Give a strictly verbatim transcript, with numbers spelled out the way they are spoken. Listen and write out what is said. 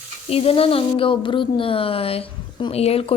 ಇದನ್ನು ನನಗೆ ಒಬ್ಬರು ಹೇಳ್ಕೊಟ್ಟಿದ್ದು.